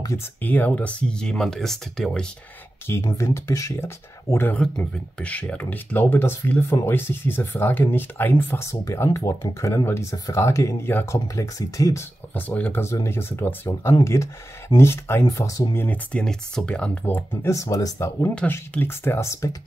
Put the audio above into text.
Jetzt er oder sie jemand ist, der euch Gegenwind beschert oder Rückenwind beschert. Und ich glaube, dass viele von euch sich diese Frage nicht einfach so beantworten können, weil diese Frage in ihrer Komplexität, was eure persönliche Situation angeht, nicht einfach so mir nichts, dir nichts zu beantworten ist, weil es da unterschiedlichste Aspekte